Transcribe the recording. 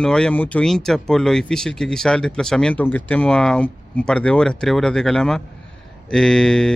No vayan muchos hinchas por lo difícil que quizás el desplazamiento, aunque estemos a un par de horas, 3 horas de Calama.